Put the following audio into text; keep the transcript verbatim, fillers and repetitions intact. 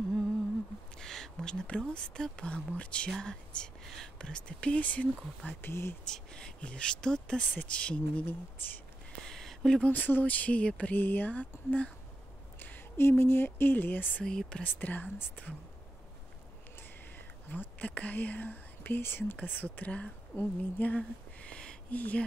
Можно просто помурчать, просто песенку попеть или что-то сочинить. В любом случае приятно и мне, и лесу, и пространству. Вот такая песенка с утра у меня. И я.